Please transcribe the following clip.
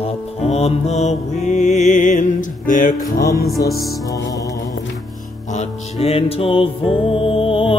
Upon the wind there comes a song, a gentle voice.